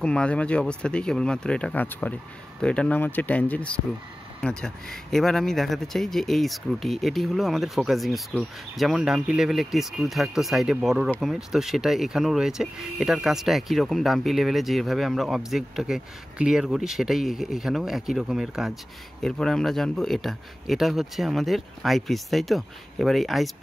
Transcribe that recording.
মাঝামাঝি অবস্থাতেই কেবলমাত্র এটা কাজ করে। তো এটার নাম হচ্ছে ট্যানজেন্ট স্ক্রু। আচ্ছা, এবার আমি দেখাতে চাই যে এই স্ক্রুটি, এটি হলো আমাদের ফোকাসিং স্ক্রু। যেমন ডাম্পি লেভেলে একটি স্ক্রু থাকতো সাইডে বড় রকমের, তো সেটা এখানেও রয়েছে। এটার কাজটা একই রকম, ডাম্পি লেভেলে যেভাবে আমরা অবজেক্টটাকে ক্লিয়ার করি সেটাই এখানেও একই রকমের কাজ। এরপরে আমরা জানবো এটা হচ্ছে আমাদের আইপিস, তাই তো? এবার এই।